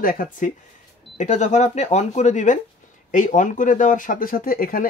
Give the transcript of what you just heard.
দেখাচ্ছি। এটা যখন আপনি অন করে দিবেন, এই অন করে দেওয়ার সাথে সাথে এখানে